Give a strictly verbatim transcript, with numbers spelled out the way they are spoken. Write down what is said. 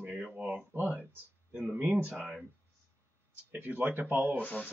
Maybe it won't. But in the meantime, if you'd like to follow us on